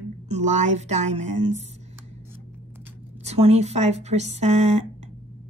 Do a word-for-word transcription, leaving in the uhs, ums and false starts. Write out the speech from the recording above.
Live diamonds. twenty-five percent.